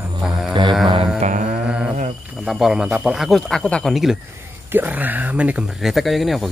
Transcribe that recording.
Oke, mantap. Mantap pol, mantap pol. Aku takon iki lho. Iki rame nih gemretek kayak gini apa?